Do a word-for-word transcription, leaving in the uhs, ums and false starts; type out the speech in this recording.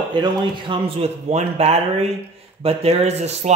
It only comes with one battery, but there is a slot.